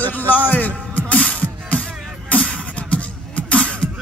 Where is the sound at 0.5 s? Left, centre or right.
Left.